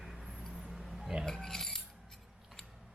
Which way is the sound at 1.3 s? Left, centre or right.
Centre.